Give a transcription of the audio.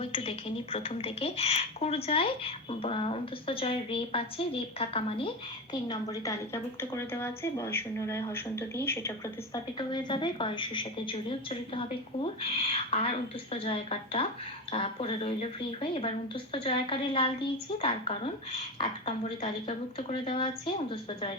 একটু দেখে নিই প্রথম থেকে। কুরজায় অন্তস্থ জয়ের রেপ আছে, রেপ থাকা মানে 3 নম্বরে তালিকাভুক্ত করে দেওয়া আছে। বয় শূন্য রয় হসন্ত দিয়ে সেটা প্রতিস্থাপিত হয়ে যাবে, কয়েসের সাথে জুড়ে উচ্চারিত হবে কুর। আর অন্তস্থ জয়কারটা পড়ে রইল ফ্রি হয়ে। এবার অন্তস্থ জয়াকারে লাল দিয়েছি, তার কারণ 1 নম্বরে তালিকাভুক্ত করে দেওয়া আছে অন্তস্থ জয়ের।